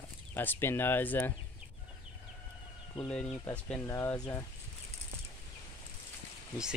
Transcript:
Paz penosa. Puleirinho paz penosa. Isso.